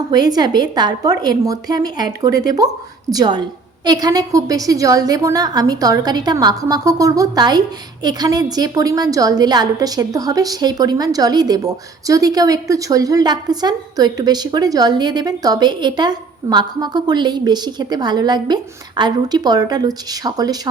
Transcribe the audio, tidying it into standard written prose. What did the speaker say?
হয়ে যাবে, তারপর এর মধ্যে আমি অ্যাড করে দেব জল। এখানে খুব বেশি জল দেব না, আমি তরকারিটা মাখো মাখো করব, তাই এখানে যে পরিমাণ জল দিলে আলুটা সেদ্ধ হবে সেই পরিমাণ জলই দেব। যদি কেউ একটু ঝোল ঝোল রাখতে চান তো একটু বেশি করে জল দিয়ে দেবেন, তবে এটা মাখো মাখো করলেই বেশি খেতে ভালো লাগবে। আর রুটি, পরোটা, লুচি সকলের।